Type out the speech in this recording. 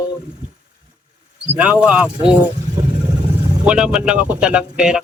Nawa ako. Wala man lang ako dalang pera.